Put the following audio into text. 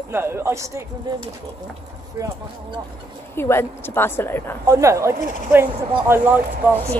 No, I stick with Liverpool throughout my whole life. He went to Barcelona. Oh no, I didn't went to I liked Barcelona.